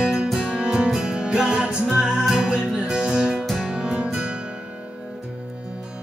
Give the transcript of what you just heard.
God's my witness.